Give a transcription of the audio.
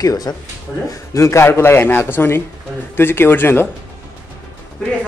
के हो सर? हजुर, जुन कारको लागि हामी आएको छौँ नि, त्यो चाहिँ के ओरिजिनल हो?